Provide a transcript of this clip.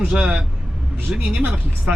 Że w Rzymie nie ma takich starych.